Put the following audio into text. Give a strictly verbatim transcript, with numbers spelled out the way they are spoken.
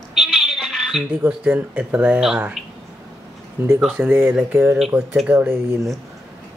Hindi question എത്ര? ആ Hindi question ഏതൊക്കെ ഒരു കൊച്ചൊക്കെ അവിടെ ഇരിക്കുന്നു.